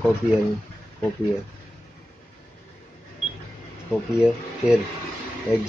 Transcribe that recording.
Copy है, copy है, copy है। फिर एक।